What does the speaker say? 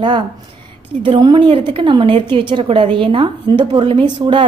இது ரொம்ப நேரத்துக்கு நம்ம நிறுத்தி வச்சிடக்கூடாது. ஏன்னா எந்த பொருளுமே சூடாக